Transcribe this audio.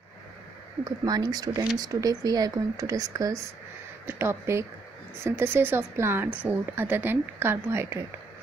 Good morning students. Today we are going to discuss the topic synthesis of plant food other than carbohydrate.